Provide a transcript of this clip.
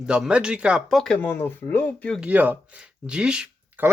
Do Magica, Pokemonów lub Yu-Gi-Oh! Dziś